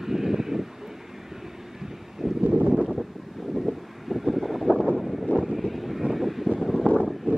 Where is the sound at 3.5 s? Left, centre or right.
Centre.